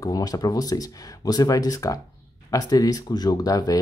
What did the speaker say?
Que eu vou mostrar para vocês. Você vai discar asterisco jogo da velha.